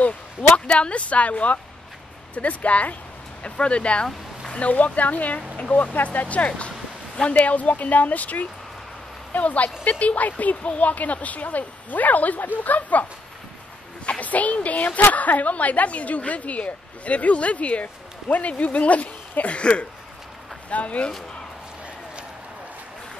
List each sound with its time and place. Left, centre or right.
0.0 s a woman's voice: left
14.2 s a woman's voice: left